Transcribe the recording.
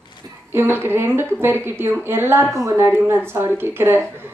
இவங்களுக்கு ரெண்டு பேர்கிட்டயும் எல்லாருக்கும் முன்னாடியும் நான் சாரி கேட்குறேன்.